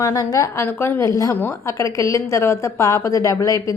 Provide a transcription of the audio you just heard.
అనుకొని వెళ్ళాము. అక్కడికి వెళ్ళిన తర్వాత పాపది డబుల్ అయిపోయింది.